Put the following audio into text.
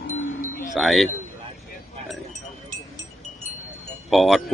สาย ผ่อออด